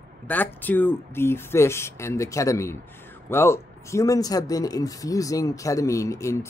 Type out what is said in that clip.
Back to the fish and the ketamine. Well, humans have been infusing ketamine into